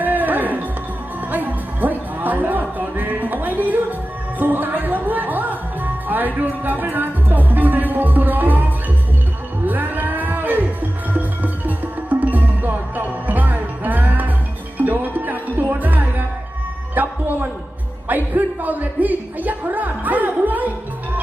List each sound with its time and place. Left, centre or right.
0.0 s music: right
9.6 s music: right
18.1 s a sound: right